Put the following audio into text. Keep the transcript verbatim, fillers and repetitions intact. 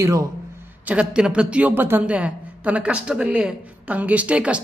Hero. ಜಗತ್ತಿನ ಪ್ರತಿಯೊಬ್ಬ ತಂದೆ ತನ್ನ ಕಷ್ಟದಲ್ಲಿ ತನಗೆಷ್ಟೇ ಕಷ್ಟ.